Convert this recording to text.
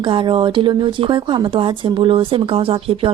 ကတော့ဒီလိုမျိုးကြီးခွဲခွာမသွားချင်ဘူးလို့စိတ်မကောင်းစွာဖြစ်ပြော။